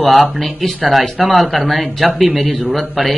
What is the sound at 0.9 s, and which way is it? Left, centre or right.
A man's voice, centre.